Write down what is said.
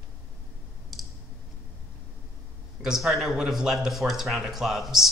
Because partner would have led the fourth round of clubs.